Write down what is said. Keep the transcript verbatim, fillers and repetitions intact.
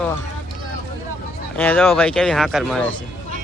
અહીંયા જો ભાઈ, કેવી હાકર મળે છે.